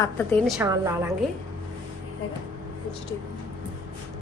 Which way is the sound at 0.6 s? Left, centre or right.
Centre.